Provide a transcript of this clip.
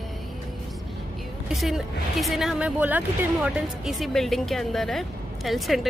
किसी ने हमें बोला कि टिम हॉर्टन्स इसी बिल्डिंग के अंदर है, हेल्थ सेंटर।